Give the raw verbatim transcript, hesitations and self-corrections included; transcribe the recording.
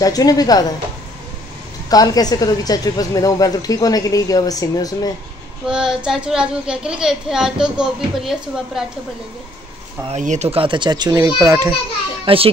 चाचू ने भी कहा था। कॉल कैसे करोगी चाचू के पास? मेरा मोबाइल तो ठीक होने के लिए गया बस सिम है उसमें। वो चाचू रात को क्या के लिए गए थे? आज तो गोभी बनी है, सुबह पराठे बनेंगे। हाँ, ये तो कहा था चाचू ने भी पराठे। अच्छी।